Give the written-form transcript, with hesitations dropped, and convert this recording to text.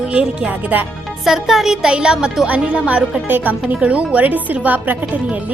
ಏರಿಕೆಯಾಗಿದೆ. ಸರ್ಕಾರಿ ತೈಲ ಮತ್ತು ಅನಿಲ ಮಾರುಕಟ್ಟೆ ಕಂಪನಿಗಳು ಹೊರಡಿಸಿರುವ ಪ್ರಕಟಣೆಯಲ್ಲಿ.